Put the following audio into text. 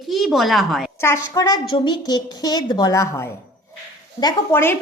কি বলা হয়? চাষ করার জমিকে ক্ষেত বলা হয়। দেখো পরের।